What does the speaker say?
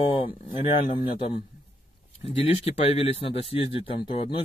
Реально у меня там делишки появились, надо съездить там то одно.